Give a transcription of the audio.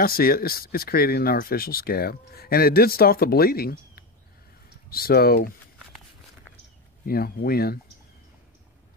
I see it. It's creating an artificial scab. And it did stop the bleeding. So, you know, win.